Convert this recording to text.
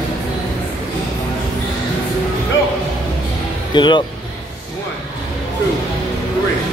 Go. Get it up. 1, 2, 3.